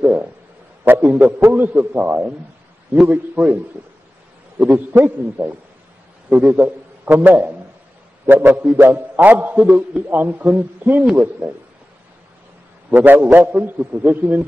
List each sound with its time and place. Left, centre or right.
0.0 s a sound: right
0.8 s a man's voice: right
4.6 s a man's voice: right
12.9 s a man's voice: right